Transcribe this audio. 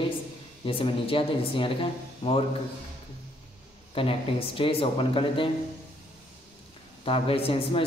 जैसे मैं नीचे आते हैं, जैसे यहाँ लिखा है मोर connecting stress, open कर लेते हैं। तो आपका सेंस में।